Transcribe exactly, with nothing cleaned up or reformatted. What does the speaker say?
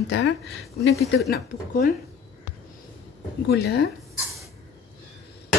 Kemudian kita nak pukul gula.